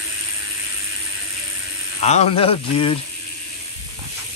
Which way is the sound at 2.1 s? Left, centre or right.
Centre.